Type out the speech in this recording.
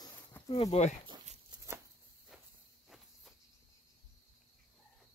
Oh boy.